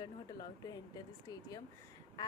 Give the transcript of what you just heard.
Not allowed to enter the stadium.